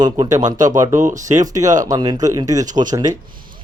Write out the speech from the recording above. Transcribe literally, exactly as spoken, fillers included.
కొనుక్కుంటే మనతో పాటు సేఫ్టీగా మన ఇంట్లో ఇంటికి తెచ్చుకోవచ్చండి.